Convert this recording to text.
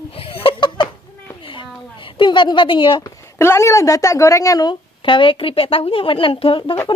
Timpat-timpat ya. Delok nih lho dadak goreng anu, gawe keripik tahunya menan.